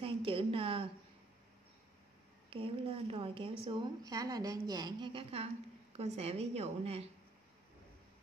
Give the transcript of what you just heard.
Sang chữ N, kéo lên rồi kéo xuống, khá là đơn giản ha các con. Cô sẽ ví dụ nè.